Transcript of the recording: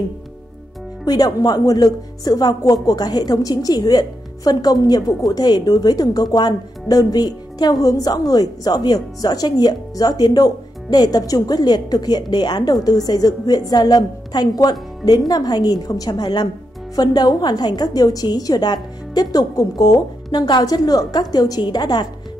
Huy động mọi nguồn lực, sự vào cuộc của cả hệ thống chính trị huyện, phân công nhiệm vụ cụ thể đối với từng cơ quan, đơn vị theo hướng rõ người, rõ việc, rõ trách nhiệm, rõ tiến độ để tập trung quyết liệt thực hiện đề án đầu tư xây dựng huyện Gia Lâm thành quận đến năm 2025. Phấn đấu hoàn thành các tiêu chí chưa đạt, tiếp tục củng cố, nâng cao chất lượng các tiêu chí đã đạt.